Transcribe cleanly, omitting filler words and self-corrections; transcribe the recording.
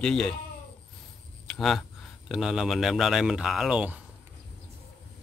Chứ gì ha, cho nên là mình đem ra đây mình thả luôn.